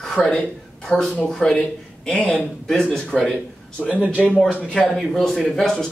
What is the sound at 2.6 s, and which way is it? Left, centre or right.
Speech, centre.